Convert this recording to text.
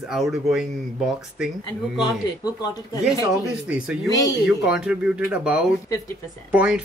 Outgoing box thing. And who caught it? Who caught it correctly? Yes, obviously. So you contributed about 50%.